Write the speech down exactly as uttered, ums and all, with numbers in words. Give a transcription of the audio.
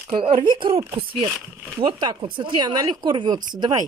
Рви коробку, Свет. Вот так вот, смотри, она легко рвется. Давай.